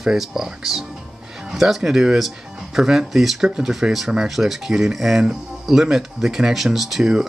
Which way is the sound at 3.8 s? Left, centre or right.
Right.